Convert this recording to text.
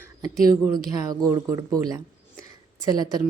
तिळगुळ घ्या, गोड गोड बोला. चला तर.